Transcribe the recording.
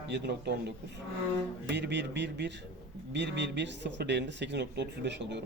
7.19. 1 1 1 1 1 1 1 0 değerinde 8.35 alıyorum.